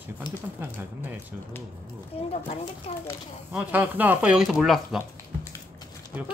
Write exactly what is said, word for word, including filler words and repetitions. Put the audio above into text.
지금 반듯반듯하게 잘 섰네, 지우도. 지금도 반듯하게 잘. 어, 자, 그다음 아빠 여기서 몰랐어. 이렇게.